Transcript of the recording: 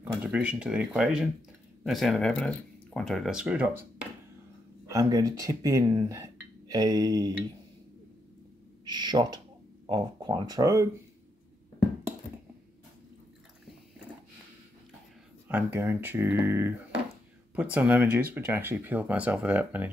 Contribution to the equation. No sound of happiness. Cointreau does screwtops. I'm going to tip in a shot of Cointreau. I'm going to put some lemon juice, which I actually peeled myself without managing.